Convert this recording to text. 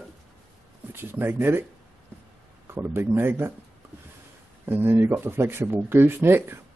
which is magnetic, quite a big magnet. And then you've got the flexible gooseneck.